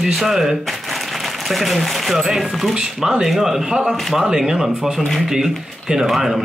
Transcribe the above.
Fordi så kan den gøre rent for guks meget længere, og den holder meget længere, når den får sådan nye dele hen ad vejen. Og man